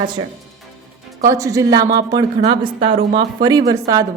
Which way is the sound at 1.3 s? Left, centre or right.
Centre.